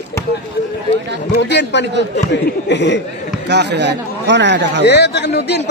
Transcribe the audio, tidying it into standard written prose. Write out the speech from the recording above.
ନଦୀନ ପାନି ଖୋଜ। କାଁ କଣ ଏଟା? ଏ ଦେଖ, ନଦୀନ।